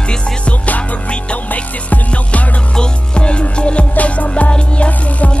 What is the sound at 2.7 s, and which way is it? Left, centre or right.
Music, left.